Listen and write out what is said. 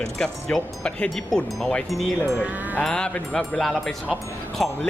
มือนกับยกประเทศญี่ปุ่นมาไว้ที่นี่เลย เป็นเหมือนแบบเวลาเราไปช็อปของ